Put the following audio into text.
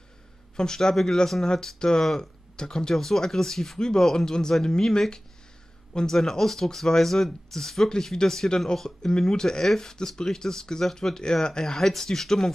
vom Stapel gelassen hat, da kommt er auch so aggressiv rüber und seine Mimik und seine Ausdrucksweise, das ist wirklich, wie das hier dann auch in Minute 11 des Berichtes gesagt wird, er heizt die Stimmung.